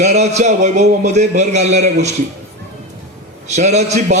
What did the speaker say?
शहराच्या वैभवामध्ये भर घालणाऱ्या गोष्टी, शहराची.